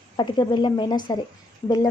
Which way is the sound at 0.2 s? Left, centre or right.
Centre.